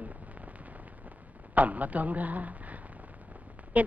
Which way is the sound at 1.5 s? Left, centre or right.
Right.